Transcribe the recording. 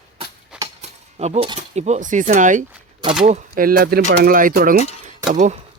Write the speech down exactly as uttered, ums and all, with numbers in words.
അപ്പോൾ ഇപ്പോൾ സീസണായി. അപ്പോൾ എല്ലാത്തിലും പഴങ്ങളായി തുടങ്ങും. അപ്പോൾ.